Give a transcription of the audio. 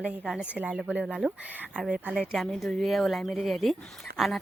সেইকাৰণে চিলাই ল'বলৈ ওলালোঁ। আৰু এইফালে এতিয়া আমি দুয়োৱে ওলাই মেলি ৰেডি। আনহাতে।